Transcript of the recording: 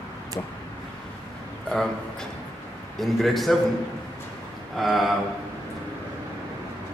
In grade 7,